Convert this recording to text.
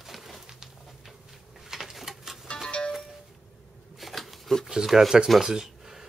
Oop, just got a text message.